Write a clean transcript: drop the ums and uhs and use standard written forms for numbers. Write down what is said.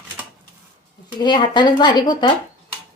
हे हातानेच बारीक होतात.